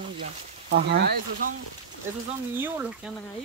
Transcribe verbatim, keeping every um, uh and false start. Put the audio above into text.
Ajá. Mira, esos son, esos son ñulos que andan ahí.